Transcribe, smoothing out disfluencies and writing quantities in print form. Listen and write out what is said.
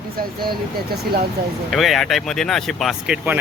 Size आहे आणि त्याच्याशी लहान साईज आहे. हे बघा, या टाईपमध्ये ना असे बास्केट पण.